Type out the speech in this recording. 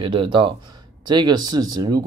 得到这个式子如果。